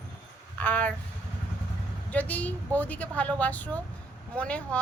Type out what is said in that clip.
আর যদি বৌদিকে ভালোবাসো মনে হয়।